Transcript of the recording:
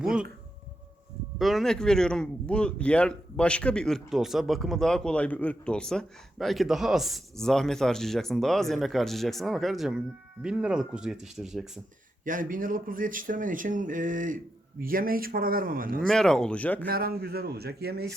Bu örnek veriyorum, bu yer başka bir ırkta olsa, bakımı daha kolay bir ırkta olsa belki daha az zahmet harcayacaksın, daha az emek harcayacaksın ama kardeşim 1000 liralık kuzu yetiştireceksin. Yani 1000 liralık kuzu yetiştirmen için yeme hiç para vermemen lazım. Mera olacak. Meran güzel olacak. Yeme hiç